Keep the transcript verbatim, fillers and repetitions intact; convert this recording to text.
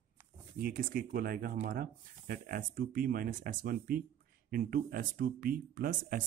ये किसके इक्वल आएगा हमारा that S two P minus S one P into S two P plus S.